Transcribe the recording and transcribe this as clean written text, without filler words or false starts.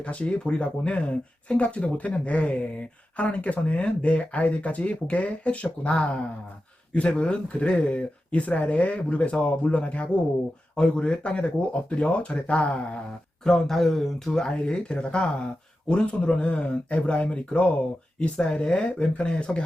다시 보리라고는 생각지도 못했는데 하나님께서는 내 아이들까지 보게 해주셨구나. 요셉은 그들을 이스라엘의 무릎에서 물러나게 하고 얼굴을 땅에 대고 엎드려 절했다. 그런 다음 두 아이를 데려다가 오른손으로는 에브라임을 이끌어 이스라엘의 왼편에 서게.